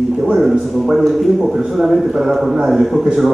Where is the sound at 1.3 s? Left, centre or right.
Centre.